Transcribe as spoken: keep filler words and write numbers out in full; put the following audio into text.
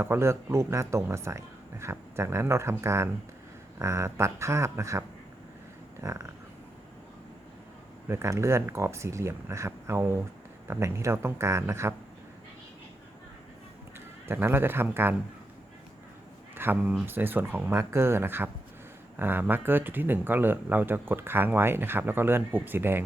เราก็เลือกรูปหน้าตรงมาใส่นะครับ จากนั้นเราทำการ ตัดภาพนะครับ โดยการเลื่อนกรอบสี่เหลี่ยมนะครับ เอาตำแหน่งที่เราต้องการนะครับ จากนั้นเราจะทำการ ทำในส่วนของ marker นะครับ marker จุดที่ หนึ่ง ก็เราจะกดค้างไว้นะครับ แล้วก็เลื่อนปุ่มสีแดง